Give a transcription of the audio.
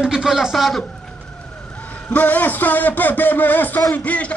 Que foi lançado. Não é só o poder, não é só o indígena.